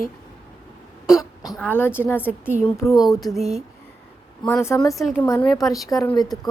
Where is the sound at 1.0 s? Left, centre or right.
Centre.